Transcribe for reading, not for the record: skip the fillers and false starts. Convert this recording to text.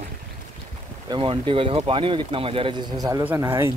ये मोंटी को देखो पानी में कितना मजा आ रहा है, जैसे सालों से नहाया ही।